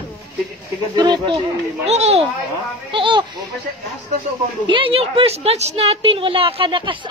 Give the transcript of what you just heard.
Tiga Grupo. Oo. Oo. Hasta sa ubang lugar. Yan yung first batch natin. Wala ka na.